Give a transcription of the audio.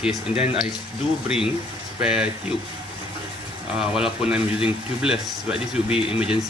And then I do bring spare tube, walaupun I'm using tubeless, but this will be emergency.